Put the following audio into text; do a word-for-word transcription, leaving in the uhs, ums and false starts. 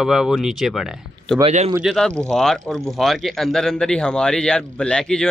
हुआ है वो नीचे पड़ा है। तो भाईजान मुझे था बुखार, और बुखार के अंदर अंदर ही हमारी यार ब्लैकी जो।